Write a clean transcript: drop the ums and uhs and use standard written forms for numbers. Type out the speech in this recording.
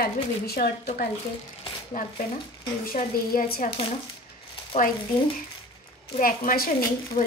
লাগবে, baby shower তো কালকে লাগবে না, বেবি শাওয়ার দেরি আছে এখনও কয়েকদিন, পুরো এক মাসও নেই।